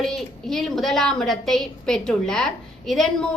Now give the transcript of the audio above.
முதலாம் இடத்தை பெற்றுள்ளார். இதன்